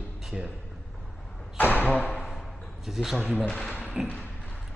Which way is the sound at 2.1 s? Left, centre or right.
Centre.